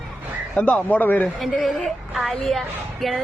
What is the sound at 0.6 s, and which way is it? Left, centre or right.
Speech, left.